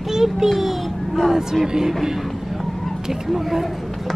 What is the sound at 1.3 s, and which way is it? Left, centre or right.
Speech, centre.